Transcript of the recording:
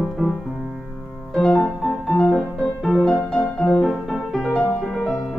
(no speech)